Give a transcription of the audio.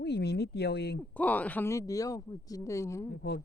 มีนิดเดียวเอง ก็ทำนิดเดียวกินได้ไง ไม่พอ